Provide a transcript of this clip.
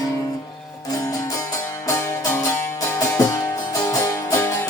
(no speech)